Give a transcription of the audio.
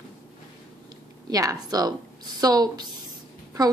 Yeah, so soaps,